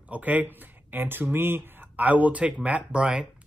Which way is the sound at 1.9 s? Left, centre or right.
Right.